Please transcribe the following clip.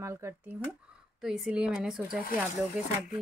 करती हूँ, तो इसीलिए मैंने सोचा कि आप लोगों के साथ भी।